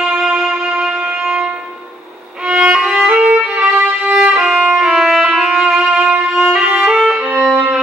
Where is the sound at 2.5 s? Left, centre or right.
Right.